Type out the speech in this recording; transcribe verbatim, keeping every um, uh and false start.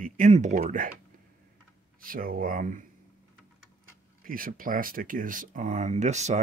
The inboard. So um, piece of plastic is on this side.